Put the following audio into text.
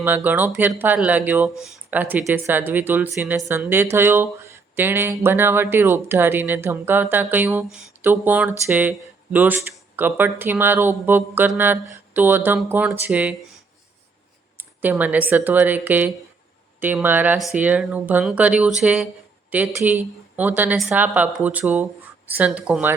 ઘણો ફેરફાર લાગ્યો. આથી તે સાધ્વી તુલસીને સંદેહ થયો. તેણે બનાવટી રૂપ ધારીને ધમકાવતાં કહ્યું, "તું કોણ છે? દુષ્ટ! કપટથી મારો ઉપભોગ કરનાર તું અધમ કોણ છે? તે મને સત્વરે કહે. તેં મારા શીળનું ભંગ કર્યું છે તેથી હું તને શાપ આપું છું." સંતકુમાર.